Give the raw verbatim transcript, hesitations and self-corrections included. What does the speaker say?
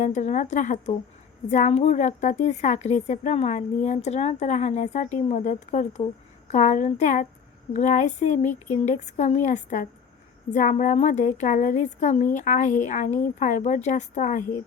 नियंत्रणात राहतो. जांभूळ रक्तातील साखरेचे प्रमाण नियंत्रणात राहण्यासाठी मदत करतो, कारण त्यात ग्लायसेमिक इंडेक्स कमी असतात. जांभळामध्ये कॅलरीज कमी आहे आणि फायबर जास्त आहे.